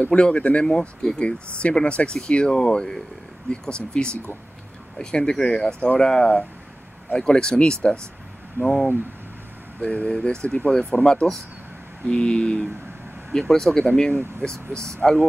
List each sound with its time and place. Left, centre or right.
0.0 s speech: left
9.8 s speech: left
13.3 s speech: centre
15.0 s speech: centre